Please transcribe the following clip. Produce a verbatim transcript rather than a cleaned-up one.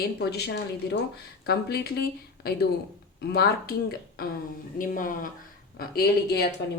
ಏನು ಪೊಸಿಷನಲ್ಲಿ ಇದ್ದೀರೋ ಕಂಪ್ಲೀಟ್ಲಿ ಇದು ಮಾರ್ಕಿಂಗ್ ನಿಮ್ಮ ಏಳಿಗೆ ಅಥವಾ ನಿಮ್ಮ.